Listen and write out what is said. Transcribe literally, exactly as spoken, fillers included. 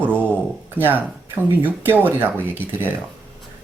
그냥 평균 육 개월이라고 얘기 드려요.